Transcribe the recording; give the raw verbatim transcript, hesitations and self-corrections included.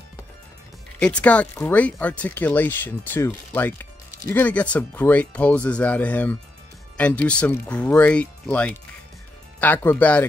It's got great articulation too. Like, you're gonna get some great poses out of him and do some great, like, acrobatic.